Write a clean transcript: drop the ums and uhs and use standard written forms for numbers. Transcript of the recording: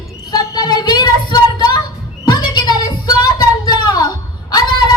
ಸತ್ತರೆ ವೀರ ಸ್ವರ್ಗ, ಬದುಕಿದರೆ ಸ್ವಾತಂತ್ರ್ಯ. ಅನಾರ.